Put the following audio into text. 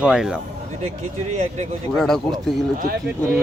খাওয়াইলাম। পুরাটা করতে গেলে তো কি পরিমাণ।